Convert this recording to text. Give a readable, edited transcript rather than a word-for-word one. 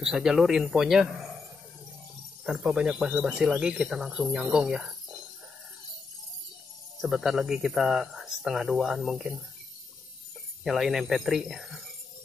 Itu saja lur infonya. Tanpa banyak basa-basi lagi, kita langsung nyanggong ya. Sebentar lagi kita 1:30-an mungkin. Nyalain MP3.